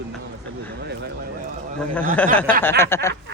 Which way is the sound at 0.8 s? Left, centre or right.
Right.